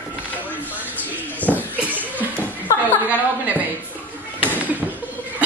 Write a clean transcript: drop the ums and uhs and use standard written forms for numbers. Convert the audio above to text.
So you gotta open it, babe.